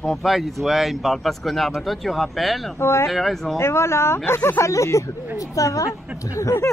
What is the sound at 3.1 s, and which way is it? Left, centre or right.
Speech, centre.